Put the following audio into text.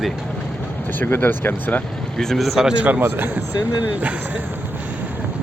Teşekkür ederiz kendisine. Yüzümüzü kara çıkarmadı. Sen de ne?